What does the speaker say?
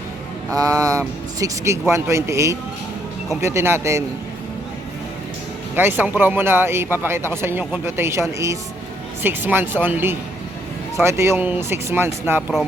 6 gig 128. Compute natin. Guys, ang promo na ipapakita ko sa inyong computation is 6 months only. So ito yung 6 months na promo.